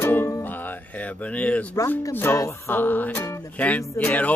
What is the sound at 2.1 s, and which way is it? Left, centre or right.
Speech, left.